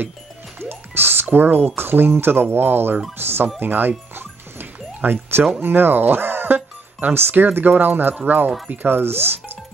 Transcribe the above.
squirrel cling to the wall or something. I don't know. And I'm scared to go down that route because